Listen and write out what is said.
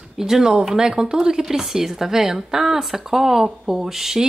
E de novo, né, com tudo que precisa, tá vendo? Taça, copo,